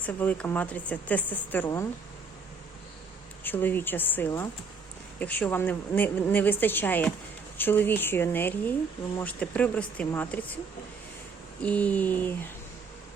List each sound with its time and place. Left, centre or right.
0.0 s a woman's voice: centre
3.4 s a woman's voice: centre
11.6 s speech: centre